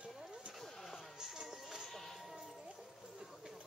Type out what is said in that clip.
なんで？